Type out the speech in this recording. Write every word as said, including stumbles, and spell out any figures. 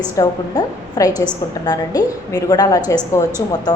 అవ్వకుండా ఫ్రై చేసుకుంటున్నానండి. మీరు కూడా అలా చేసుకోవచ్చు మొత్తం.